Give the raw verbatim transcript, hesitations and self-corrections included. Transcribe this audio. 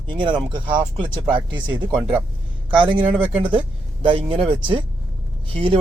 ഇങ്ങനെ നമുക്ക് half clutch practice ചെയ്ത് കൊണ്ടുവരാം. കാലെങ്ങനെയാണ് വെക്കേണ്ടത്? ഇതാ ഇങ്ങനെ വെച്ച് ഹീല്.